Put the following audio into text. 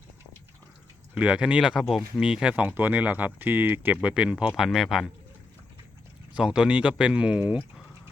เหลือแค่นี้แหละครับผมมีแค่2ตัวนี้แหละครับ ที่เก็บไว้เป็นพ่อพันธุ์แม่พันธุ์2ตัวนี้ก็เป็นหมู